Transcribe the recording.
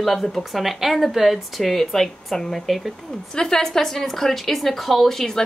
Love the books on it and the birds too. It's like some of my favorite things. So the first person in this cottage is Nicole. She's